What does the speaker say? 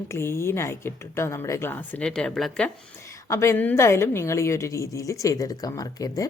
ക്ലീനായി കിട്ടും കേട്ടോ നമ്മുടെ ഗ്ലാസിന്റെ ടേബിളൊക്കെ. അപ്പോൾ എന്തായാലും നിങ്ങൾ ഈ ഒരു രീതിയിൽ ചെയ്തെടുക്കാൻ മറക്കരുത്.